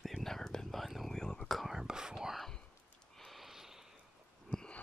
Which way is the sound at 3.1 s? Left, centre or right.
Centre.